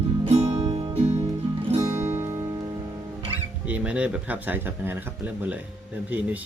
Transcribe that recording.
A minor แบบทาบสายจับยังไงนะครับเริ่มกันเลย เริ่มที่นิ้ว